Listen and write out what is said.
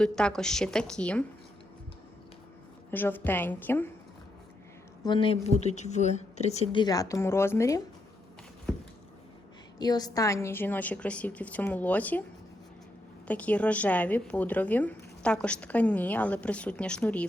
Тут також ще такі жовтенькі. Вони будуть в 39 розмірі. І останні жіночі кросівки в цьому лоті. Такі рожеві, пудрові, також ткані, але присутня шнурівка.